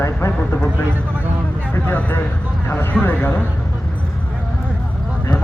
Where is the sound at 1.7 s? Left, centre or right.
Left.